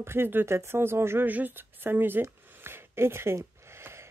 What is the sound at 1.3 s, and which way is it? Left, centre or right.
Speech, right.